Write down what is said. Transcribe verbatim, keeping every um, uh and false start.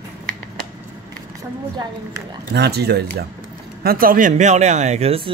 全部加进去了。那鸡腿是这样，它照片很漂亮哎，可是是。